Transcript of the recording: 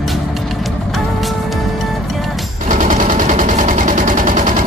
I wanna love ya.